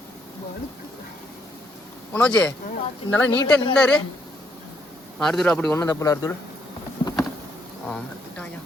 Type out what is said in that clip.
மனோஜ் நல்லா நீட்டாக நின்னாரு. அறுத்துடு, அப்படி ஒன்றும் தப்புல அறுத்துடு. ஆ. அறுத்துட்டாயா.